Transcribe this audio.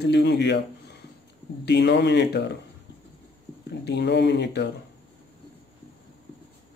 लिहून घेऊया. डिनॉमिनेटर.